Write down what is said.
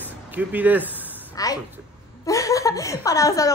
キューピーです。はい。パラウサの。